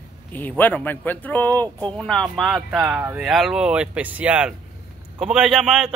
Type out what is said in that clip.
Y bueno, me encuentro con una mata de algo especial. ¿Cómo que se llama esto?